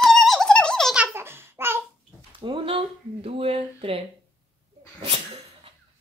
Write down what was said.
Dici non ridere, cazzo! Vai. 1, 2, 3.